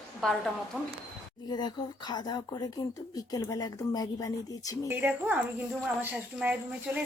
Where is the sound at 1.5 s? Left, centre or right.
Left.